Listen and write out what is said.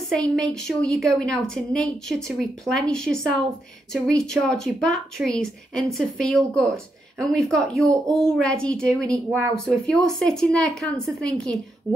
Saying make sure you're going out in nature to replenish yourself, to recharge your batteries and to feel good. And we've got you're already doing it. Wow. So if you're sitting there, Cancer, thinking,